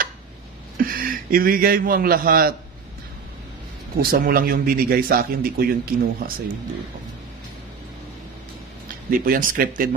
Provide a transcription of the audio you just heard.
Ibigay mo ang lahat. Kusa mo lang yung binigay sa akin, di ko yun kinuha sa iyo. Di po yan scripted.